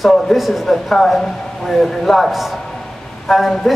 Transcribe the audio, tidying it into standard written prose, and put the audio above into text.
So this is the time we relax. And this